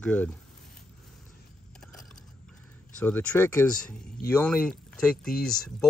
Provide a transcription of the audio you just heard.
Good. So the trick is you only take these